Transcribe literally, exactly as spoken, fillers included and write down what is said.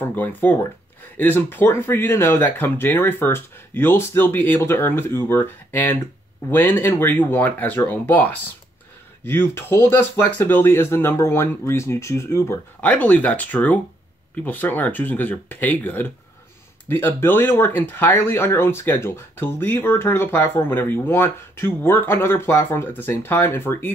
Going forward. It is important for you to know that come January first, you'll still be able to earn with Uber and when and where you want as your own boss. You've told us flexibility is the number one reason you choose Uber. I believe that's true. People certainly aren't choosing because you're pay good. The ability to work entirely on your own schedule, to leave or return to the platform whenever you want, to work on other platforms at the same time, and for each